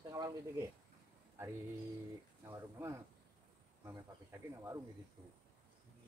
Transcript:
Teu ngawarung di dieu ge. Ari ngawarung mah mame papi ge ngawarung di ditu.